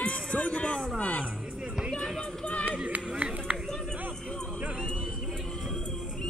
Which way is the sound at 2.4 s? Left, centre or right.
Left.